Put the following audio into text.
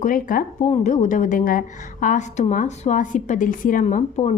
குறைக்க பூண்டு உதவுதுங்க. ஆஸ்துமா, சுவாசிப்பதில் சிரமம் போன்ற.